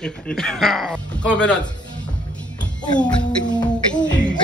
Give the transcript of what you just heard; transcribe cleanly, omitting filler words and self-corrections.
Come on, Bernard. Ooh, ooh.